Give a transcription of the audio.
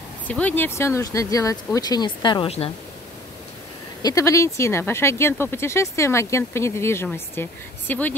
Сегодня все нужно делать очень осторожно. Это Валентина, ваш агент по путешествиям, агент по недвижимости. Сегодня